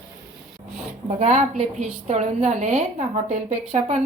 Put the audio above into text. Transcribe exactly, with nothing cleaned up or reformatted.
बघा, आपले फिश तळून झाले. हॉटेलपेक्षा पण.